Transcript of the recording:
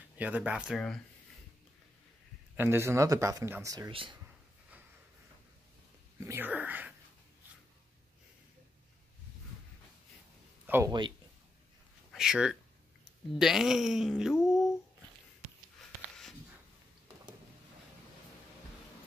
The other bathroom. And there's another bathroom downstairs. Mirror. Oh, wait. My shirt. Dang, ooh.